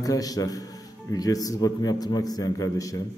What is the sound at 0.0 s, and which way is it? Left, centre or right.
A man's voice, centre.